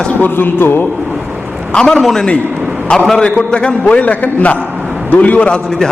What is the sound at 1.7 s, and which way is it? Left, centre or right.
Speech, centre.